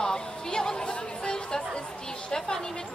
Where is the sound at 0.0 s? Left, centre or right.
Left.